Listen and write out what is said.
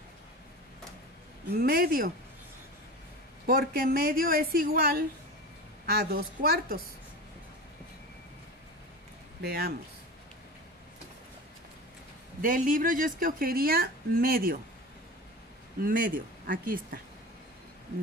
Medio, porque medio es igual a 2/4. Veamos. Del libro yo escogería medio. Medio, aquí está.